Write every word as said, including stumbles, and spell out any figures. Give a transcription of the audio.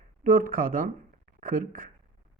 dört K'dan kırk.